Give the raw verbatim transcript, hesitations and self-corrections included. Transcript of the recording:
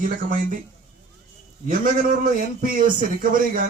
కీలకమైంది. ఎమ్మిగనూరులో NPS recovery కానీ.